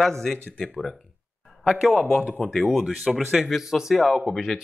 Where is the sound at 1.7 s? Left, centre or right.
Centre.